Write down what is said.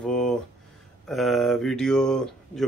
वो वीडियो जो।